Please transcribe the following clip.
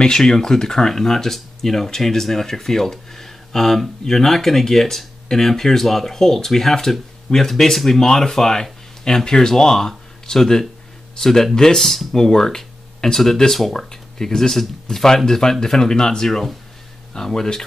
Make sure you include the current and not just, you know, changes in the electric field. You're not going to get an Ampere's law that holds. We have to basically modify Ampere's law so that this will work and so that this will work, because this is definitely not zero where there's